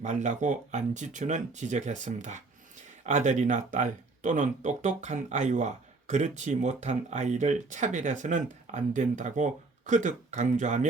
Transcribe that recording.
말라고 안지춘은 지적했습니다. 아들이나 딸 또는 똑똑한 아이와 그렇지 못한 아이를 차별해서는 안 된다고 거듭 강조하며.